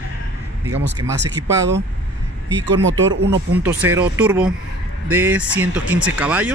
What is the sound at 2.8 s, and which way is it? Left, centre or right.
Speech, right.